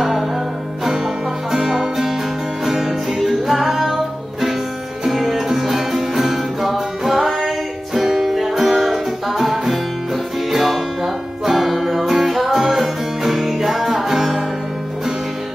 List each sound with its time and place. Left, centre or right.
0.8 s music: centre